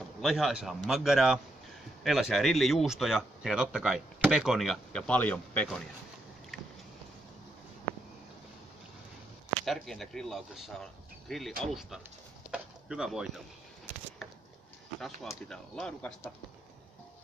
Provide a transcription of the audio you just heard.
Lihaisaa maggaraa, erilaisia rillijuustoja sekä totta kai pekonia ja paljon pekonia. Tärkeintä grillauksessa on grillialustan hyvä voitelu. Rasvaa pitää olla laadukasta.